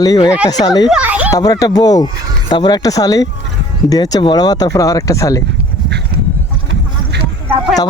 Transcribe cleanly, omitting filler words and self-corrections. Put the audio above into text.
ওই একটা শালি, তারপর একটা বউ, তারপর একটা শালি, দিয়ে হচ্ছে বড় মা, তারপর আবার একটা শালি। তারপর।